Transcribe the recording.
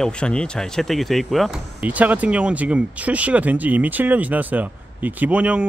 옵션이 잘 채택이 되어 있고요. 이 차 같은 경우는 지금 출시가 된 지 이미 7년이 지났어요. 이 기본형.